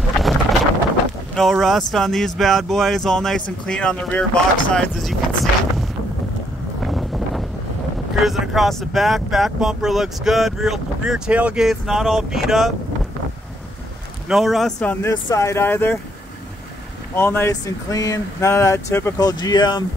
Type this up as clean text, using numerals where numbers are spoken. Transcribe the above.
No rust on these bad boys, all nice and clean on the rear box sides, as you can see. Cruising across the back, back bumper looks good. Rear tailgate's not all beat up. No rust on this side either. All nice and clean. None of that typical GM.